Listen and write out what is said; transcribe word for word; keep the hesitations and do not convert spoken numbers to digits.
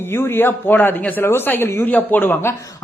Urea போடாதீங்க. சில விவசாயிகள் யூரியா போடுவாங்க.